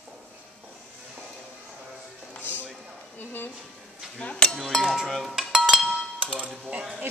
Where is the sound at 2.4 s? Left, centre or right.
Right.